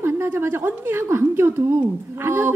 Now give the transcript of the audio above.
만나자마자 언니하고 안겨도 안.